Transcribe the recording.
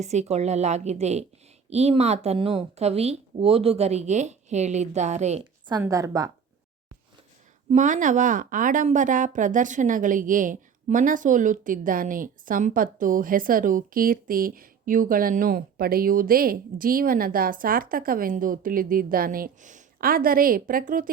ಕೊಳ್ಳಲಾಗಿದೆ. ಈ ಮಾತನ್ನು ಕವಿ ಓದುಗರಿಗೆ ಹೇಳಿದ್ದಾರೆ. ಸಂದರ್ಭ. ಮಾನವ ಆಡಂಬರ ಪ್ರದರ್ಶನಗಳಿಗೆ ಮನಸೋಲುತ್ತಿದ್ದಾನೆ. ಸಂಪತ್ತು, ಹೆಸರು, ಕೀರ್ತಿ ಇವುಗಳನ್ನು ಪಡೆಯುವುದೇ ಜೀವನದ ಸಾರ್ಥಕವೆಂದು ತಿಳಿದಿದ್ದಾನೆ. ಆದರೆ ಪ್ರಕೃತಿ.